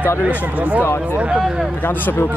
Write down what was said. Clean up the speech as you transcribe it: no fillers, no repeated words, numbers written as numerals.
L'ho sempre evitate, perché tanto sapevo che